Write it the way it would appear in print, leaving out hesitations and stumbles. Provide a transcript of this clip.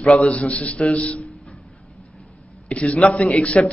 Brothers and sisters, it is nothing except